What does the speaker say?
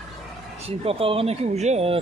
Сим карта алғаннан кейін уже.